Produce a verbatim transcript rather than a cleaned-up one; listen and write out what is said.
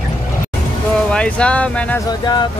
तो भाई साहब मैंने सोचा।